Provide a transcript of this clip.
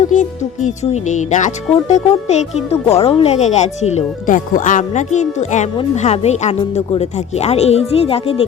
কিন্তু কিছুই নেই, নাচ করতে করতে কিন্তু গরম লেগে গেছিল। দেখো আমরা কিন্তু এমন ভাবেই আনন্দ করে থাকি। আর এই যে যাকে